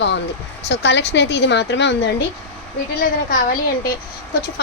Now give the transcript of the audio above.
బాగుంది. So collection అయితే ఇది మాత్రమే ఉందండి. వీటిల్లో ఏదైనా కావాలి అంటే కొంచెం.